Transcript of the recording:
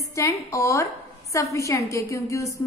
और सफिशिएंट के, क्योंकि उसमें।